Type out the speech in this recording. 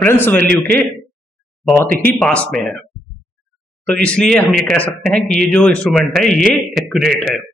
Reference value के बहुत ही पास में है। तो इसलिए हम ये कह सकते हैं कि ये जो इंस्ट्रूमेंट है ये एक्यूरेट है।